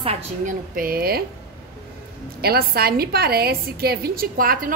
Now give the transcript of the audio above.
Passadinha no pé. Ela sai, me parece que é R$ 24,90.